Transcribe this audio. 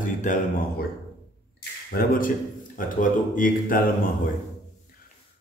ત્રિતાલમાં હોય, બરાબર છે, અથવા તો એક તાલમાં હોય.